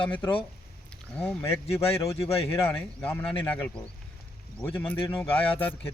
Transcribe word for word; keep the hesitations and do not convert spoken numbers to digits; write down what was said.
મિત્રો, હું મેઘજીભાઈ રવજીભાઈ હિરાણી, ગામનાની નાગલપુર, ભુજ મંદિરનું ગાય આધારિત ખેતી.